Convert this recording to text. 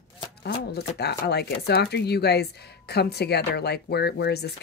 Oh, look at that. I like it. So after you guys come together, like where is this